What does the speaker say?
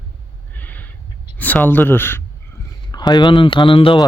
Saldırır. Hayvanın kanında var.